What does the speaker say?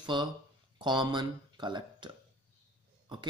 For common collector. Okay.